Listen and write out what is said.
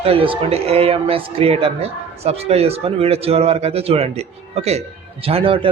చేసుకోండి. AMS క్రియేటర్ని subscribe చేసుకొని video చివరి వరకు అయితే చూడండి. Okay, join.